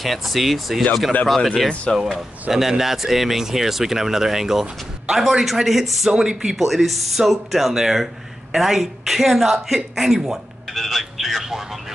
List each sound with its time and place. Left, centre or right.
0.0 s speech: centre
1.9 s speech: centre
2.5 s speech: right
2.8 s speech: centre
6.1 s speech: centre
6.5 s speech: centre
10.7 s speech: centre